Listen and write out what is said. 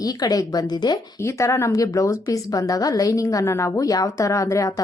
ಈ ಕಡೆಗೆ ಬಂದಿದೆ. ಈ ತರ ನಮಗೆ ಬ್ಲೌಸ್ ಪೀಸ್ ಬಂದಾಗ ಲೈನಿಂಗ್ ಅನ್ನ ನಾವು ಯಾವ ತರ ಅಂದ್ರೆ ಆ ತರ.